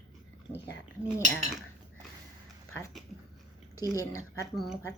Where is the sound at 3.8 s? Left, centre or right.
Centre.